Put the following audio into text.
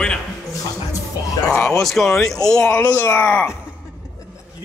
That's fine. Oh, what's going on here? Oh, look at that!